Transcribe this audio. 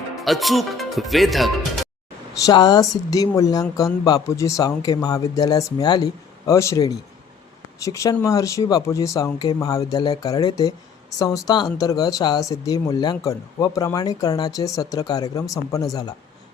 अचूक, वेधक. शाळा सिद्धी मूल्यांकन बापूजी साळुंखे महाविद्यालयास मिळाली अ श्रेणी. शिक्षण महर्षी बापूजी साळुंखे महाविद्यालय, कराड येथे संस्था अंतर्गत शाळा सिद्धी मूल्यांकन व प्रमाणीकरणाचे सत्र कार्यक्रम संपन्न झाला.